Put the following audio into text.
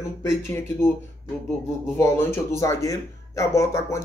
No peitinho aqui do volante ou do zagueiro, e a bola tá com a